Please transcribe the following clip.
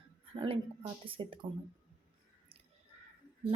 அதனால் நீங்கள் பார்த்து சேர்த்துக்கோங்க.